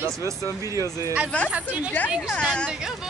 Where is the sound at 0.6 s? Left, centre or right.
Right.